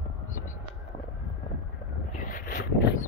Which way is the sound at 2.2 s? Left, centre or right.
Left.